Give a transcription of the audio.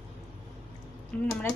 നമ്മുടെ